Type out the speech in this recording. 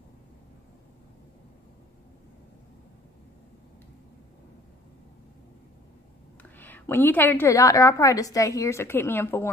When you take her to the doctor, I'll probably just stay here, so keep me informed.